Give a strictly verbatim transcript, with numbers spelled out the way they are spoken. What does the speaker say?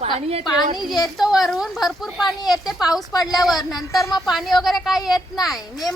पाणी येतो वरून, भरपूर पाणी येते पाऊस पडल्यावर. नंतर मग पाणी वगैरे काही येत नाही. मे.